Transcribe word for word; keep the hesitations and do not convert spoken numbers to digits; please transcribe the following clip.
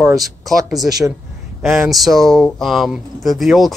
Far as clock position. And so um, the, the old